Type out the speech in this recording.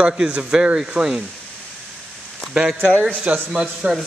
Truck is very clean. Back tires, just as much tread as